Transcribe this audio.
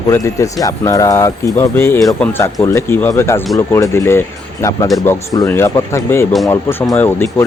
করে দিতেছি। আপনারা কিভাবে এরকম চাক করলে, কিভাবে কাজগুলো করে দিলে আপনাদের বক্সগুলো নিরাপদ থাকবে এবং অল্প সময়ে অধিক।